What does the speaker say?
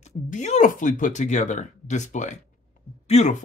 Beautifully put together display. Beautiful.